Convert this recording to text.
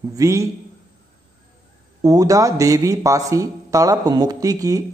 We Uda देवी पासी तड़प मुक्ति की।